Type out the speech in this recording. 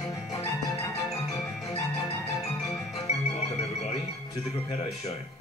Welcome, everybody, to the Gruppetto Show.